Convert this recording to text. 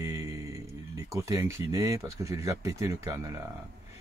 Les côtés inclinés parce que j'ai déjà pété une canne là.